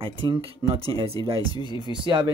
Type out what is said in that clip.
I think nothing else. If you still have